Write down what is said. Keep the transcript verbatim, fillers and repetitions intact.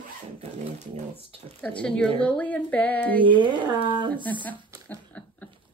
I've got anything else tucked in That's in your here. Lillian bag. Yes.